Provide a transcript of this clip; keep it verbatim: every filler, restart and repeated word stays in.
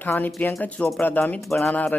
Thani, Priyanka Chopra, Damit Badana.